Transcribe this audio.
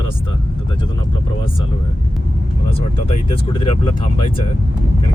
रस्ता, तर त्याच्यातून आपला प्रवास चालू आहे. मला असं वाटतं आता इथेच कुठेतरी आपल्याला थांबायचं आहे, कारण.